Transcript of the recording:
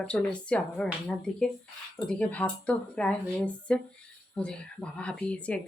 চলে এসেছি আবারও রান্নার দিকে। ওদিকে ভাত তো প্রায় হয়ে এসছে, ওদিকে বাবা হাঁপিয়েছি।